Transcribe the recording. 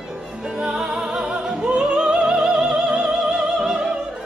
L'amour.